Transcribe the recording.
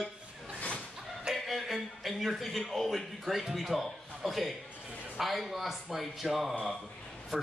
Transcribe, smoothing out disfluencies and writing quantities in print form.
And you're thinking, oh, it'd be great to be tall. Okay, I lost my job for